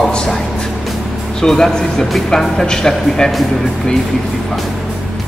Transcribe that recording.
Outside. So that is a big advantage that we have with the Replay 55.